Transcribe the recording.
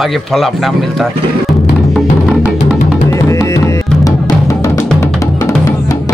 आगे फल अपना आप मिलता है।